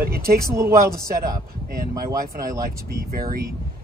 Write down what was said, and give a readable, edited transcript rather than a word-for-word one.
But it takes a little while to set up, and my wife and I like to be very